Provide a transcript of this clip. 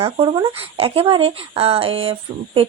করব না, একেবারে।